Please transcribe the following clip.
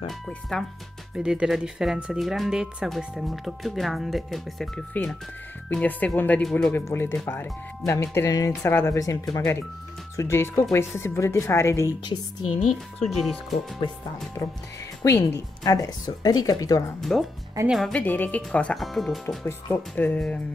Questa, vedete la differenza di grandezza? Questa è molto più grande e questa è più fina, quindi a seconda di quello che volete fare. Da mettere nell'insalata per esempio magari suggerisco questo, se volete fare dei cestini suggerisco quest'altro. Quindi adesso, ricapitolando, andiamo a vedere che cosa ha prodotto questo.